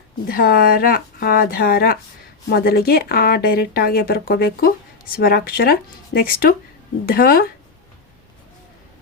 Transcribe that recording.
ಧಾರ, ಆಧಾರ. ಮೊದಲಿಗೆ ಆ ಡೈರೆಕ್ಟಾಗಿ ಬರ್ಕೋಬೇಕು ಸ್ವರಾಕ್ಷರ. ನೆಕ್ಸ್ಟು ಧ.